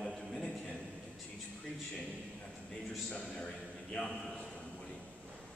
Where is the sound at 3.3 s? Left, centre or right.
Centre.